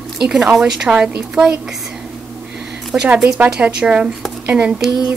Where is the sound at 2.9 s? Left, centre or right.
Centre.